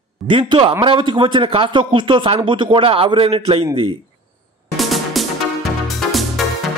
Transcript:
దీంతో అమరావతికి వచ్చిన కాస్తో కూస్తో సానుభూతి కూడా ఆవిరైనట్లయింది.